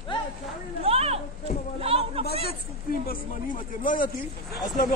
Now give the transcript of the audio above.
לא! לא, מה זה צפופים בזמנים? אתם לא יודעים? אז.